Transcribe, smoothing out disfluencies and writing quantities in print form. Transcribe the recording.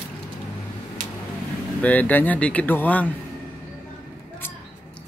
Bedanya dikit doang.